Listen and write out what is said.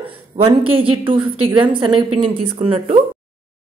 1 kg 250 grams శనగపిండిని తీసుకున్నట్టు.